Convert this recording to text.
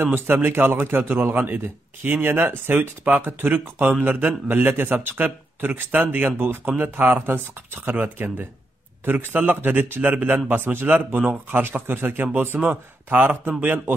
مۇستەملىكە ھالىغا كەلتۈرۈۋالغان ئىدى. كېيىن يەنە سوۋېت ئىتتىپاقى تۈرك قەۋملىرىدىن مىللەت ياساپ چىقىپ، تۈركىستان دېگەن بۇ ئۇقۇمنى تارىختىن سىقىپ چىقىرىۋەتكەنىدى. تۈركىستانلىق جەدىدچىلەر بىلەن باسمىچىلار بۇنىڭغا قارشىلىق كۆرسەتكەن بولسىمۇ، تارىختىن بۇيان.